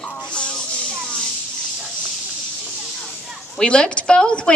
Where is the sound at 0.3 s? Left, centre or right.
Left.